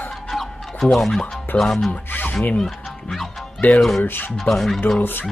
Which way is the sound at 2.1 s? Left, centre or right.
Left.